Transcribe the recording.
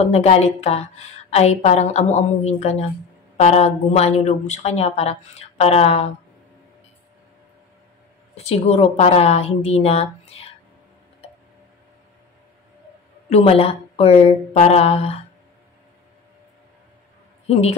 Pag nagalit ka, ay parang amu-amuhin ka na para gumaan yung loob mo sa kanya, para siguro para hindi na lumala or para hindi ka.